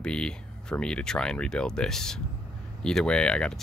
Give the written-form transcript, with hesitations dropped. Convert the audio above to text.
Be for me to try and rebuild this. Either way, I got to